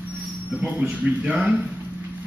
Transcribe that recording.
The book was redone.